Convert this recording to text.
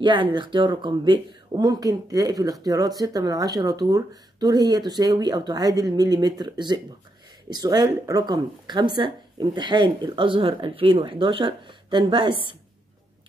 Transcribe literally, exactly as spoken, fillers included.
يعني الاختيار رقم ب. وممكن تلاقي في الاختيارات ستة من عشرة تور، تور هي تساوي أو تعادل مليمتر زئبق. السؤال رقم خمسة، امتحان الأزهر ألفين وحداشر، تنبعث.